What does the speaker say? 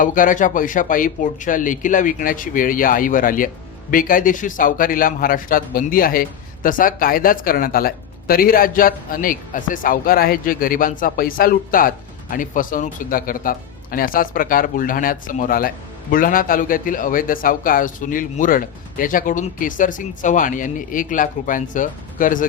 सावकाराच्या पैशापायी पोटच्या लेकीला विकण्याची वेळ या आईवर आली आहे. बेकायदेशीर सावकारीला महाराष्ट्रात बंदी आहे, तसा कायदाच करण्यात आलाय. तरीही राज्यात अनेक असे सावकार आहेत जे गरिबांचा पैसा लुटतात आणि फसवणूक सुद्धा करतात. आणि असाच प्रकार बुलढाण्यात समोर आलाय. बुलढाणा तालुक्यातील अवैध सावकार सुनील मुरड याच्याकडून केसरसिंग चव्हाण यांनी 1 लाख रुपयांचं कर्ज.